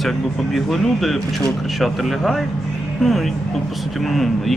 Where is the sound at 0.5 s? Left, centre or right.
Centre.